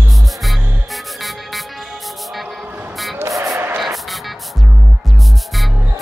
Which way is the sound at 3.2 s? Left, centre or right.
Right.